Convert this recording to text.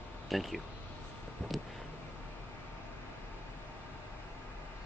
Thank you.